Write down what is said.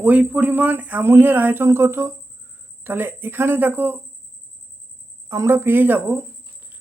ওই পরিমাণ অ্যামোনিয়ার আয়তন কত? তাহলে এখানে দেখো আমরা পেয়ে যাব।